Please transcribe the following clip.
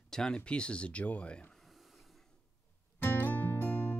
Tiny Pieces of Joy.